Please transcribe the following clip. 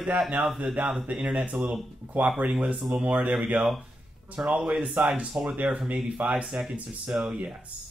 That now that the internet's a little cooperating with us a little more, there we go. Turn all the way to the side and just hold it there for maybe 5 seconds or so. Yes.